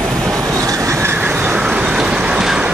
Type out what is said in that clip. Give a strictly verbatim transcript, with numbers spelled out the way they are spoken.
(no speech)